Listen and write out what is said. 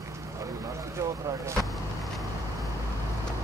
Ali junaci telo tražia.